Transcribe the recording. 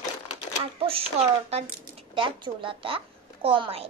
তারপর সরটা চুলাটা কমাই।